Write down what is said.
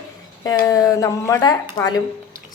നമ്മുടെ പാലും.